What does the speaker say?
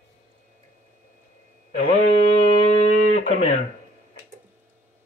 Hello, come in.